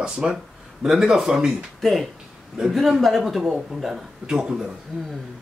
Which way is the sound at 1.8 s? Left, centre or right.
Centre.